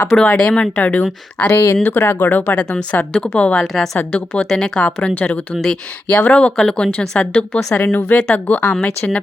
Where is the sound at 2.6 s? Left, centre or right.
Left.